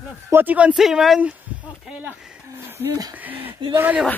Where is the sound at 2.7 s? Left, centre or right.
Right.